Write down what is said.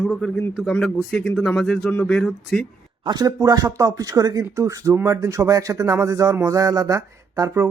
করে কিন্তু আমরা গুছিয়ে কিন্তু নামাজের জন্য বের হচ্ছি। আসলে পুরা সপ্তাহ অফিস করে কিন্তু জুম্মার দিন সবাই একসাথে নামাজে যাওয়ার মজা আলাদা। তারপর।